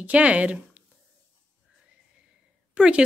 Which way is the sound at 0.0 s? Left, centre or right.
Right.